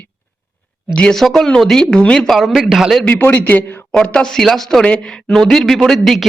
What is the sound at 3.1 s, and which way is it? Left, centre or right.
Speech, left.